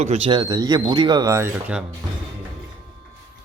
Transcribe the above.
교체해야 돼. 이게 무리가 가, 이렇게 하면.